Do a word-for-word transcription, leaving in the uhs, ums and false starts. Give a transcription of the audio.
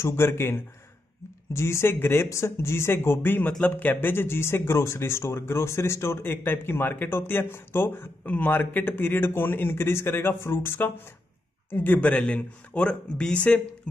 Sugar cane, जी से grapes, जी से गोभी मतलब कैबेज, जी से grocery store. Grocery store एक टाइप की मार्केट होती है, तो मार्केट पीरियड कौन इंक्रीज करेगा फ्रूट्स का, गिबरेलिन। और बी से।